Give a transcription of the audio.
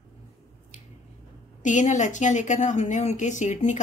3 इलायचियाँ लेकर हमने उनके सीड निकाल।